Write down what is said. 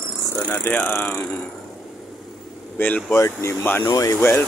So na diha ang billboard ni Manoy Well.